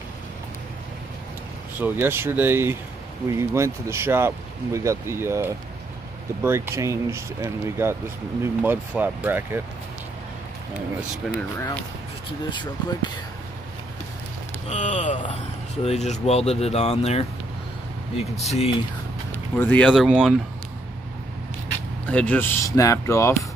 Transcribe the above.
So yesterday we went to the shop and we got the brake changed, and we got this new Mudflap bracket. I'm gonna spin it around. Just do this real quick. So they just welded it on there. You can see where the other one had just snapped off.